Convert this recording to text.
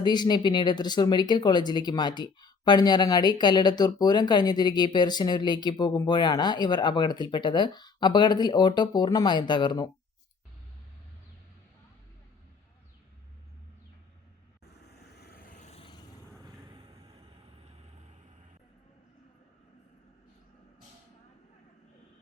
സതീഷിനെ പിന്നീട് തൃശൂർ മെഡിക്കൽ കോളേജിലേക്ക് മാറ്റി. പടിഞ്ഞാറങ്ങാടി കല്ലടത്തൂർ പൂരം കഴിഞ്ഞു തിരികെ പേർശനൂരിലേക്ക് പോകുമ്പോഴാണ് ഇവർ അപകടത്തിൽപ്പെട്ടത്. അപകടത്തിൽ ഓട്ടോ പൂർണ്ണമായും തകർന്നു.